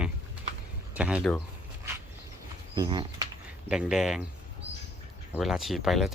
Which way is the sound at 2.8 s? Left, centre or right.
Centre.